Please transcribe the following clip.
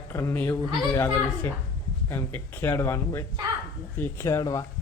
ને એવું બધું આવેલું છે, કેમ કે ખેડવાનું હોય એ ખેડવા.